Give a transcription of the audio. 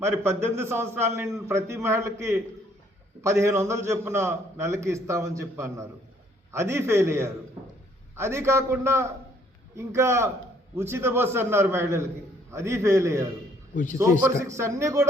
మరి 18 సంవత్సరాల నుండి ప్రతి మహిళకి 1500 చొప్పున నెలకి ఇస్తామని చెప్పి అన్నారు, అది ఫెయిల్ అయ్యారు. అది కాకుండా ఇంకా ఉచిత బస్సు అన్నారు మహిళలకి, అది ఫెయిల్ అయ్యారు. సూపర్ 6 అన్నీ కూడా.